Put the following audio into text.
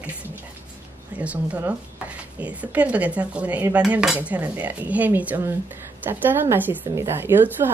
겠습니다. 이 정도로. 이 스팸도 괜찮고 그냥 일반 햄도 괜찮은데요. 이 햄이 좀 짭짤한 맛이 있습니다. 여주.